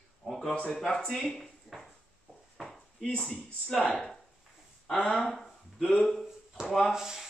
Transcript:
Encore cette partie. Ici, slide. 1, 2, 3,